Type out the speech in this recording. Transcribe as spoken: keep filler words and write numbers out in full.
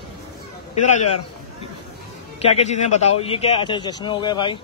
इधर आ जाओ यार, क्या क्या चीज़ें बताओ। ये क्या है? अच्छा चश्मे हो गए भाई।